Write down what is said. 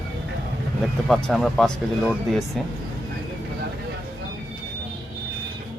দেখতে পাচ্ছেন আমরা 5 কেজি লোড দিয়েছি।